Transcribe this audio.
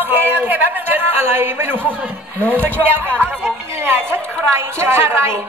โอเคโอเคแป๊บนึง เช็ด นะคะ อะไรไม่รู้ เดี๋ยวให้เขาเช็ดเหงื่อเช็ดใครเช็ดอะไร